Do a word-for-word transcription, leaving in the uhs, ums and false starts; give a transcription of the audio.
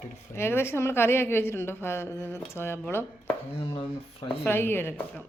ഏകദേശം നമ്മൾ കറിയാക്കി വെച്ചിട്ടുണ്ട് സോയാബോളും. ഇനി നമ്മളതൊന്ന് ഫ്രൈ ഫ്രൈ ചെയ്തെടുക്കാം.